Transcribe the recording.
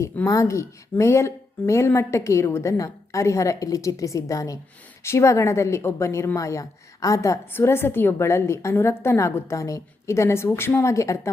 ಮಾಗಿ ಮೇಲ್ಮಟ್ಟಕ್ಕೆ ಇರುವುದನ್ನು ಹರಿಹರ ಇಲ್ಲಿ ಚಿತ್ರಿಸಿದ್ದಾನೆ. ಶಿವಗಣದಲ್ಲಿ ಒಬ್ಬ ನಿರ್ಮಾಯ, ಆತ ಸುರಸತಿಯೊಬ್ಬಳಲ್ಲಿ ಅನುರಕ್ತನಾಗುತ್ತಾನೆ. ಇದನ್ನು ಸೂಕ್ಷ್ಮವಾಗಿ ಅರ್ಥ.